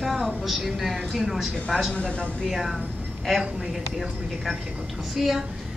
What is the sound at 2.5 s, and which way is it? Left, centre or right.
Speech, centre.